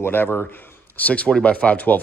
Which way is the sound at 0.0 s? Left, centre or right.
Left.